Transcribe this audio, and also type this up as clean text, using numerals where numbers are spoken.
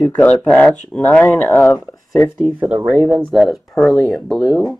Two-color patch, 9 of 50 for the Ravens. That is pearly blue.